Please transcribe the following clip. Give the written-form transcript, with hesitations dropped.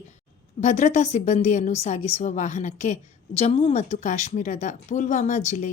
ಭದ್ರತಾ ಸಿಬ್ಬಂದಿಯನ್ನು ಸಾಗಿಸುವ ವಾಹನಕ್ಕೆ ಜಮ್ಮು ಮತ್ತು ಕಾಶ್ಮೀರದ ಪುಲ್ವಾಮಾ ಜಿಲ್ಲೆಯ.